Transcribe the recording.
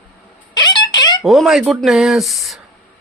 Oh my goodness.